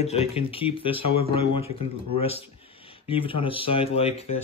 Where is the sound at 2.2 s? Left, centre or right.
Centre.